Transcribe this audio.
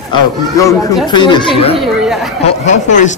Oh, you're from Tunis, yeah? Here, yeah. How far is